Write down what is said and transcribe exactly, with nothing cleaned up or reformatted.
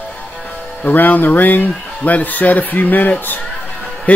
Around the ring, let it set a few minutes.